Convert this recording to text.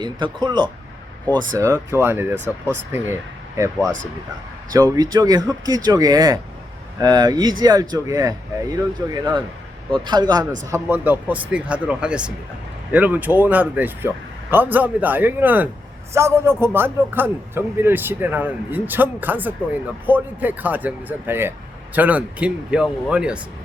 인터쿨러 호스 교환에 대해서 포스팅해 보았습니다. 저 위쪽에 흡기 쪽에 EGR 쪽에 이런 쪽에는 또 탈거하면서 한 번 더 포스팅 하도록 하겠습니다. 여러분 좋은 하루 되십시오. 감사합니다. 여기는 싸고 좋고 만족한 정비를 실현하는 인천 간석동에 있는 폴리테카 정비센터에 저는 김병원이었습니다.